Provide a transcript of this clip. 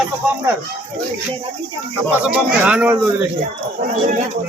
సుబ్బమ్మ గారు. కప్ప సుబ్బమ్మ గారు.